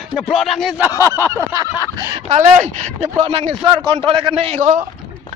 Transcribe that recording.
Nyeplok nang ngisor. Kali nyeplok nang ngisor kontrolnya kena kok.